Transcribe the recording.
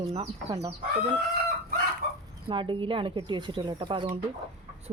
കണ്ടോ, ഇത് നടുവിലാണ് കെട്ടി വെച്ചിട്ടുള്ളത് കേട്ടോ. അപ്പോൾ അതുകൊണ്ട്.